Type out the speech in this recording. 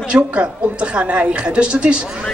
Jokken om te gaan hijgen. Dus dat is...